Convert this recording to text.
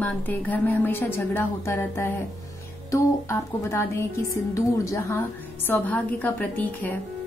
मानते, घर में हमेशा झगड़ा होता रहता है, तो आपको बता दें कि सिंदूर जहां सौभाग्य का प्रतीक है।